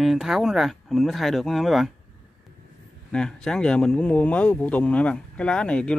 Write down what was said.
Tháo nó ra mình mới thay được nha mấy bạn. Nè, sáng giờ mình cũng mua mớ phụ tùng nè các bạn. Cái lá này kêu.